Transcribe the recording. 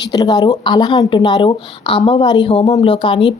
దీక్షితులు గారు అలా అంటున్నారు? అమ్మవారి హోమంలో కానీ.